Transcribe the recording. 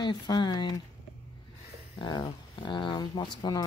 Okay, fine. Oh, what's going on?